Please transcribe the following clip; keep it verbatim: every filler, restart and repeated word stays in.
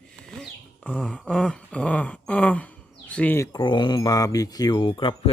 อ๋ออ๋ออ๋ออ๋อซี่โครงบาร์บีคิวครับเพื่อน.